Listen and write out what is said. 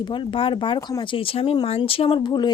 বল? বারবার ক্ষমা চেয়েছি, আমি মানছি আমার ভুল।